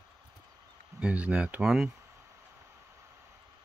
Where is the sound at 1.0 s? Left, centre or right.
Centre.